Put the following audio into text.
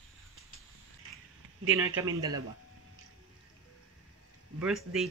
Dinner kami dalawa. Birthday.